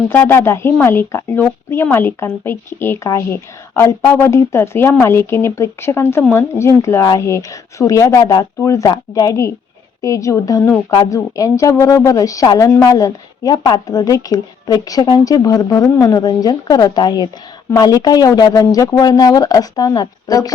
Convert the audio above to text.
तुमचा दादा ही मालिका लोकप्रिय मालिकांपैकी एक आहे. अल्पावधीतच या मालिकेने प्रेक्षकांचं मन जिंकलं आहे. सूर्यादादा, तुळजा, डॅडी, तेजू, धनू, काजू यांच्याबरोबरच शालन मालन या पात्र देखील प्रेक्षकांचे भरभरून मनोरंजन करत आहेत. मालिका एवढ्या रंजक वळणावर असतानाच.